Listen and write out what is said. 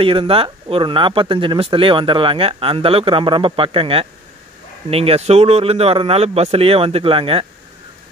இருந்தால் ஒரு 45 நிமிஷத்துலேயே வந்துடலாங்க. அந்தளவுக்கு ரொம்ப ரொம்ப பக்கங்க. நீங்கள் சூலூர்லேருந்து வர்றதுனால பஸ்ஸுலேயே வந்துக்கலாங்க.